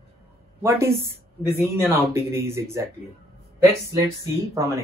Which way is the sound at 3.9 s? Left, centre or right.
Centre.